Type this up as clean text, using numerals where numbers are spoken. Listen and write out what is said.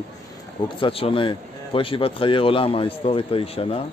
הוא קצת שונה. פה ישיבת חיי עולם ההיסטורית הישנה.